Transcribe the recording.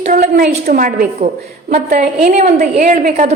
ಇಷ್ಟರೊಳಗೆ ನಾ ಇಷ್ಟು ಮಾಡಬೇಕು. ಮತ್ತು ಏನೇ ಒಂದು ಹೇಳ್ಬೇಕಾದ್ರೂ.